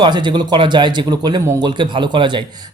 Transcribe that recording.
আছে যেগুলো করা যায়, যেগুলো করলে মঙ্গলকে ভালো করা যায়।